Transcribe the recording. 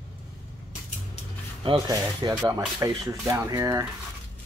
Okay, I see I got my spacers down here.